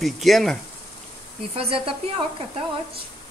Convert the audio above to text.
Pequena. E fazer a tapioca, tá ótimo.